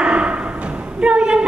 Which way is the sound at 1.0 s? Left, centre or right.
Right.